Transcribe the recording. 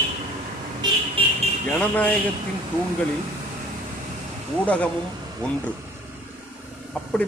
ஜனநாயகத்தின் தூண்களில் ஊடகமும் ஒன்று. அப்படி.